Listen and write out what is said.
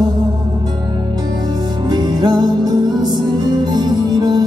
이런 웃음 이런.